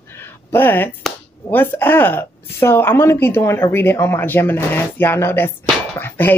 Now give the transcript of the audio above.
But what's up? So I'm going to be doing a reading on my Geminis. Y'all know that's my favorite.